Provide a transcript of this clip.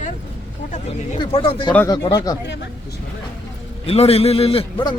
ಕೊಡಕ ಕೊಡಕ. ಇಲ್ಲಿ ನೋಡಿ, ಇಲ್ಲಿ ಇಲ್ಲಿ ಇಲ್ಲಿ. ಮೇಡಮ್.